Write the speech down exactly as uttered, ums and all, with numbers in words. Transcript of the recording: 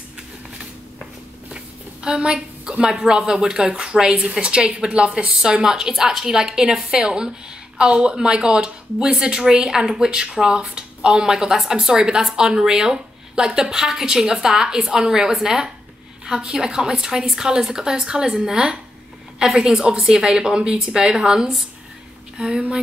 Oh my God, my brother would go crazy for this. Jacob would love this so much. It's actually like in a film. Oh my God, wizardry and witchcraft. Oh my God, that's, I'm sorry, but that's unreal. Like the packaging of that is unreal, isn't it? How cute, I can't wait to try these colours. Look at those colours in there. Everything's obviously available on Beauty Bay, the hands. Oh my